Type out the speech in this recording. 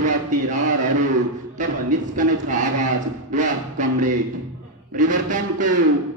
ती रहरहरू तब निस्कनेछ आवाज, वाह कमरेड। परिवर्तनको।